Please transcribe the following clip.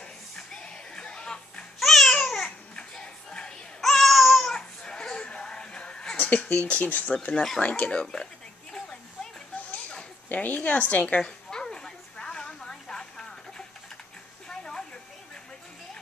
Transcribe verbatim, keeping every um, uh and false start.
He keeps flipping that blanket over. There you go, Stinker.